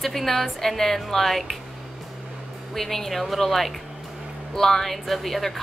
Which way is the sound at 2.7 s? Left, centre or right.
Centre.